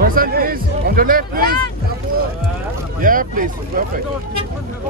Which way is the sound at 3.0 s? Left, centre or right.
Right.